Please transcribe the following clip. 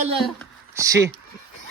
शी.